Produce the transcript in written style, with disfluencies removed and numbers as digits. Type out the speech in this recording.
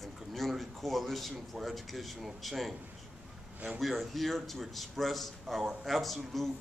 And Community Coalition for Educational Change. And we are here to express our absolute